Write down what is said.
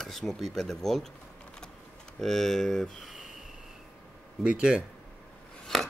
Χρησιμοποιεί 5 volt. Μπήκε.